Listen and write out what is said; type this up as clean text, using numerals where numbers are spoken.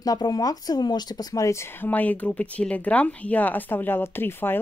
На промо-акцию вы можете посмотреть в моей группе Telegram. Я оставляла три файла.